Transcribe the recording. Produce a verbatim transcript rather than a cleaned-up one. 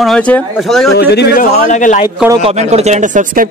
হয়েছে। তো যদি ভিডিও ভালো লাগে লাইক করো, কমেন্ট করো, চ্যানেলটা সাবস্ক্রাইব।